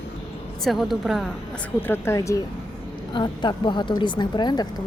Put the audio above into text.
Цього добра з хутра Теді так багато в різних брендах, тому.